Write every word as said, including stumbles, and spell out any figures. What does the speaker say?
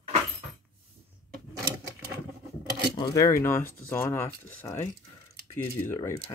A very nice design, I have to say. Appears to use it repaint.